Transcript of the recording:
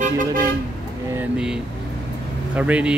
Be living in the Charedi